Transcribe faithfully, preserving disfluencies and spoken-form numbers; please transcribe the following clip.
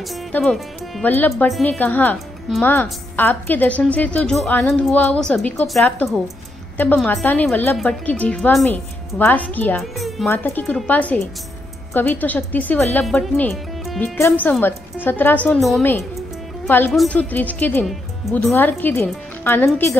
तब वल्लभ भट्ट ने कहा, माँ, आपके दर्शन से तो जो आनंद हुआ वो सभी को प्राप्त हो। तब माता ने वल्लभ भट्ट की जिह्वा में वास किया। माता की कृपा से कवित्व शक्ति से वल्लभ भट्ट ने विक्रम संवत सत्रह सौ नौ में फाल्गुन सुद तीज के दिन, बुधवार के दिन आनंद के।